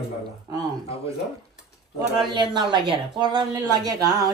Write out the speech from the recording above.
कोरोनाले नलगेर, कोरोनाले लगेको।